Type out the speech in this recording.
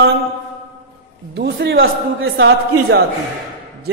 दूसरी वस्तु के साथ की जाती है।